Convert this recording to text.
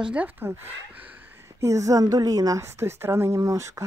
Дождя из Ондулина с той стороны немножко.